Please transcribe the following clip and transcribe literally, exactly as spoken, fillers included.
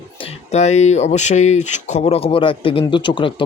তাই অবশ্যই খবরাখবর রাখতে কিন্তু চোখ রাখতে।